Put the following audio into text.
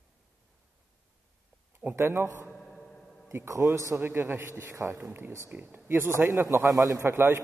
Und dennoch die größere Gerechtigkeit, um die es geht. Jesus erinnert noch einmal im Vergleich.